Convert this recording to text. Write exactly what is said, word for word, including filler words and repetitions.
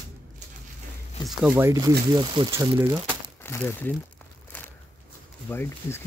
इसका white piece भी आपको अच्छा मिलेगा, बेहतरीन वाइट पीस की।